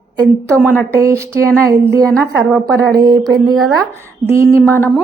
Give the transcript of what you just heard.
ఎంతో మన టేస్టీ అయినా హెల్దీ అయినా సర్వప్ప రెడీ అయిపోయింది కదా. దీన్ని మనము.